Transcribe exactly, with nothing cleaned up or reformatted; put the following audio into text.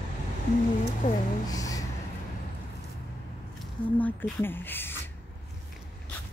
And there it is. Oh my goodness.